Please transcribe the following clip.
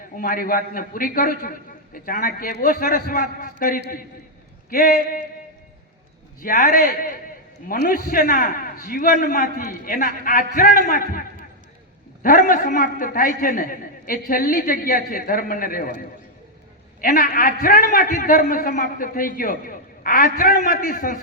હું મારી વાતને પૂરી કરું છું કે ચાણક્યએ બહુ સરસ વાત કરી હતી કે જ્યારે મનુષ્યના જીવનમાંથી, એના આચરણમાંથી ધર્મ સમાપ્ત થાય છે ને, એ છેલ્લી જગ્યા છે ધર્મને રહેવાની. એના આચરણમાંથી ધર્મ સમાપ્ત થઈ ગયો, આચરણમાંથી.